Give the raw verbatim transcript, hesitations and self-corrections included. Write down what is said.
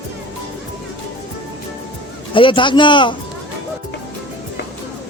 আরে থাক না।